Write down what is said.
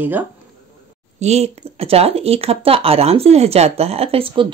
ये अचार एक हफ्ता आराम से रह जाता है। अगर इसको।